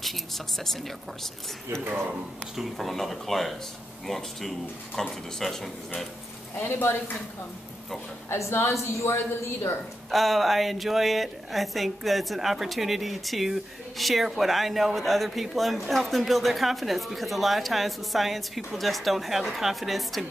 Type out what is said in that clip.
Achieve success in their courses. If a student from another class wants to come to the session, is that? Anybody can come. Okay. As long as you are the leader. I enjoy it. I think that it's an opportunity to share what I know with other people and help them build their confidence, because a lot of times with science, people just don't have the confidence to